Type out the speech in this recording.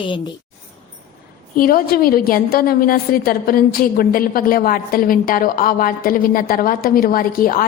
చేయండి. ఈరోజు మీరు ఎంతో నమ్మిన స్త్రీ తరపు నుంచి గుండెలు పగిలే వార్తలు వింటారు. ఆ వార్తలు విన్న తర్వాత మీరు వారికి